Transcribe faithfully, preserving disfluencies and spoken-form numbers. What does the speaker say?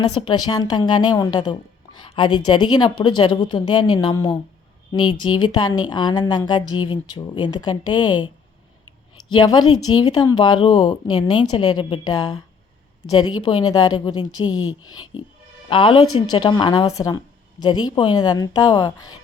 మనసు ప్రశాంతంగానే ఉండదు. అది జరిగినప్పుడు జరుగుతుంది అని నమ్ము. నీ జీవితాన్ని ఆనందంగా జీవించు. ఎందుకంటే ఎవరి జీవితం వారు నిర్ణయించలేరు బిడ్డ. జరిగిపోయిన దాని గురించి ఆలోచించటం అనవసరం. జరిగిపోయినదంతా.